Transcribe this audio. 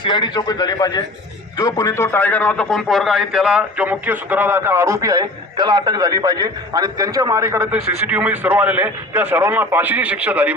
CID चौकशी झाली पाहिजे. जो कोणी तो टायगर नावाचा कोण पोरगा आहे, त्याला, जो मुख्य सूत्रधार का आरोपी आहे, त्याला अटक झाली पाहिजे आणि त्यांच्या मारेकऱ्याचे CCTV मध्ये सर्व आलेले आहे, त्या सर्वांना फाशीची शिक्षा झाली.